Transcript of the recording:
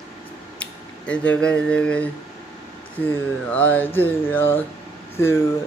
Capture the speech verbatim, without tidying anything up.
It's a to I to.